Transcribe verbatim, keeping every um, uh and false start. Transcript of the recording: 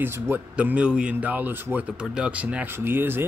Is what the million dollars worth of production actually is.